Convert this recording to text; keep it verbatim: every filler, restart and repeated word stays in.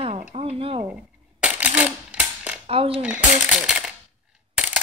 Out. Oh no. I had, I was doing perfect.